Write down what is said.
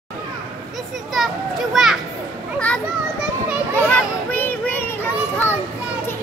This is the giraffe. They have a really, really long tongue to